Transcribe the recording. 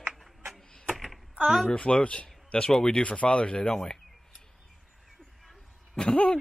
Root beer floats? That's what we do for Father's Day, don't we?